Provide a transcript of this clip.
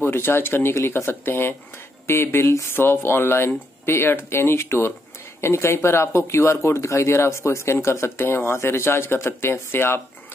Recharge करने के लिए कर सकते हैं। Pay bill, shop online, pay at any store, यानी कहीं पर आपको QR code दिखाई दे रहा है उसको स्कैन कर सकते हैं, वहां से रिचार्ज कर सकते हैं। इससे आप।